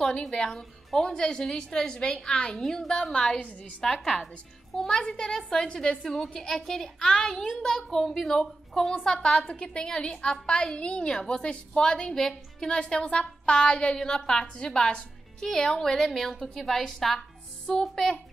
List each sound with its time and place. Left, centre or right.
0.2 s a woman's voice: centre
3.3 s a woman's voice: left
3.8 s a woman's voice: centre
4.2 s a woman's voice: centre